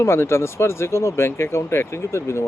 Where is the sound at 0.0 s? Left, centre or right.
Left.